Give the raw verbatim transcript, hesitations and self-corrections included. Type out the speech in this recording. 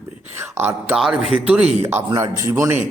আর তার ভেতরেই আপনার জীবনে।